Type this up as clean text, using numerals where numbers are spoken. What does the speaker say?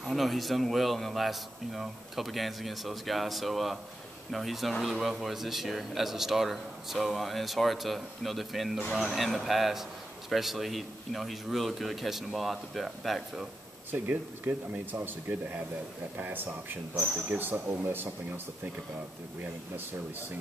I don't know, he's done well in the last, couple games against those guys. So, he's done really well for us this year as a starter. So, and it's hard to, defend the run and the pass, especially he's real good catching the ball out the backfield. Is it good? It's good. I mean, it's obviously good to have that pass option, but it gives Ole Miss something else to think about that we haven't necessarily seen.